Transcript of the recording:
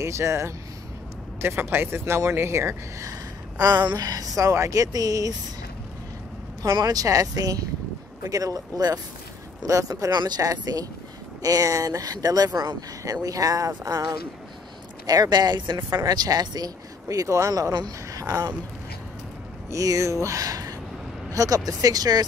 Asia, different places, nowhere near here. So I get these, put them on a chassis. We get a lift and put it on the chassis and deliver them. And we have airbags in the front of our chassis where you go unload them. You hook up the fixtures.